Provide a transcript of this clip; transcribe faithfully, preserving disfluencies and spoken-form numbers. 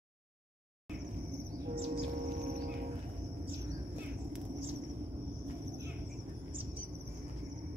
(no speech)